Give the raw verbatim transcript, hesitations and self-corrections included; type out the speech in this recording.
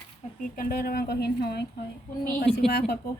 คอยปิดกันเด้อระวังก็เห็นหอยคอย คุณมี ก็สิว่าคอยปก